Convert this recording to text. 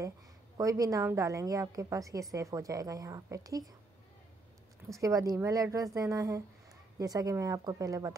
कोई भी नाम डालेंगे आपके पास ये सेव हो जाएगा यहाँ पे, ठीक। उसके बाद ईमेल एड्रेस देना है, जैसा कि मैं आपको पहले बता।